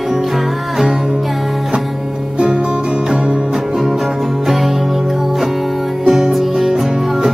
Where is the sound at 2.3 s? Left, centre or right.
Right.